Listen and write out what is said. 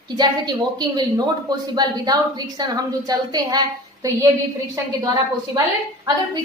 कि जैसे कि walking will not possible without friction, हम जो चलते हैं तो ये भी फ्रिक्शन के द्वारा पॉसिबल है। अगर